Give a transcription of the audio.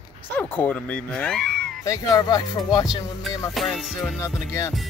Stop recording me, man. Thank you everybody for watching with me and my friends doing nothing again.